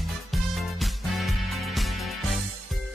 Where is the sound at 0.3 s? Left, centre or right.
Centre.